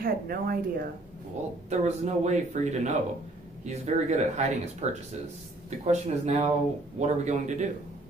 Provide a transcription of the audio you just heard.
Had no idea. Well, there was no way for you to know. He's very good at hiding his purchases. The question is now, what are we going to do?